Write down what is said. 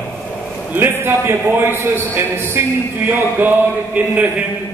Lift up your voices and sing to your God in the hymn.